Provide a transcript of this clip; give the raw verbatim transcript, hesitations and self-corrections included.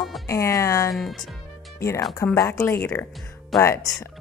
and, you know, come back later. But